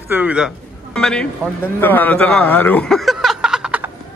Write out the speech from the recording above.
بودم. بریم تا مناطق محروم.